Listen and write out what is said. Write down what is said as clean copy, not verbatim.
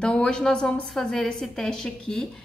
Então, hoje nós vamos fazer esse teste aqui.